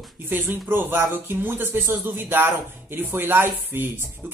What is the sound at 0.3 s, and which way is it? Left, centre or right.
Speech, right.